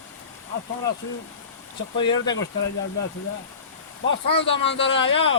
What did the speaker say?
Az sonra suyun çıktığı yeri de göstereceğim ben size. Baksanıza manzaraya ya.